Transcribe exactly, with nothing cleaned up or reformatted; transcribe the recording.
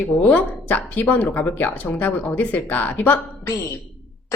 자, B번으로 가볼게요. 정답은 어디 있을까? B번. B.